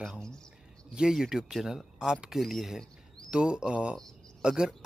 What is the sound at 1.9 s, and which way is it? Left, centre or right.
Speech, centre.